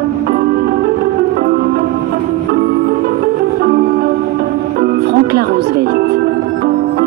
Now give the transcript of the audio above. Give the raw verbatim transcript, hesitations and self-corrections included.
Franklin Roosevelt.